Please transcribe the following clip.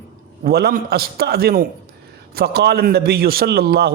ولم أستأذن، فقال النبي صلى الله.